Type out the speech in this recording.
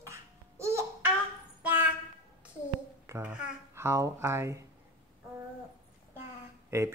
E, F, K, Ka, how I. A.